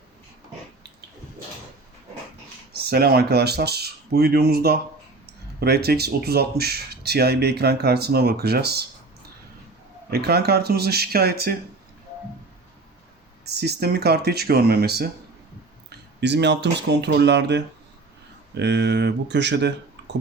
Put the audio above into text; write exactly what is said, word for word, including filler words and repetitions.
Selam arkadaşlar. Bu videomuzda R T X otuz altmış Ti bir ekran kartına bakacağız. Ekran kartımızın şikayeti sistemi kartı hiç görmemesi. Bizim yaptığımız kontrollerde, e, bu köşede